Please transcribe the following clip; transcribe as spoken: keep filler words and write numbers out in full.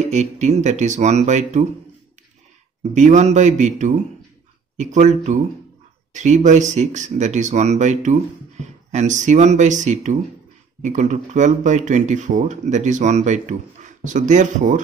eighteen, that is one by two, B one by B two equal to three by six, that is one by two, and C one by C two equal to twelve by twenty-four, that is one by two. So therefore